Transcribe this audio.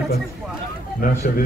Nasza.